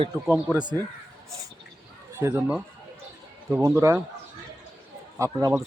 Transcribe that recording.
একটু কম করেছি সেজন্য। তো বন্ধুরা, আপনারা আমাদের।